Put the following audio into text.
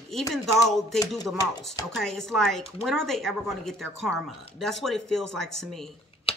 Even though they do the most, okay? It's like, when are they ever going to get their karma? That's what it feels like to me.